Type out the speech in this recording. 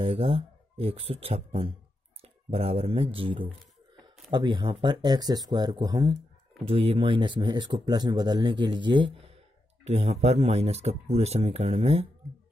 जाएगा 156 बराबर में 0। अब यहाँ पर एक्स स्क्वायर को हम जो ये माइनस में है इसको प्लस में बदलने के लिए तो यहाँ पर माइनस का पूरे समीकरण में।